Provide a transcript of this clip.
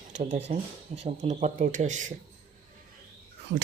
এটা দেখেন, সম্পূর্ণ পাটটা উঠে আসছে।